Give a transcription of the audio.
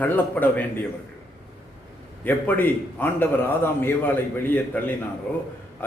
தள்ளப்பட வேண்டியவர்கள். எப்படி ஆண்டவர் ஆதாம் ஏவாளை வெளியே தள்ளினாரோ,